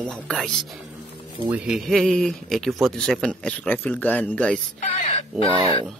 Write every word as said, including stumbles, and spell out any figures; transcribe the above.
Wow guys. Wehehe, A K forty-seven assault rifle gun guys. Wow.